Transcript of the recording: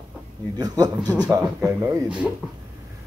You do love to talk. I know you do.